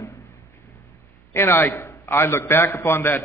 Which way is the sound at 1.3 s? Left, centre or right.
Left.